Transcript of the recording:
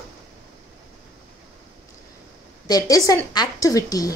There is an activity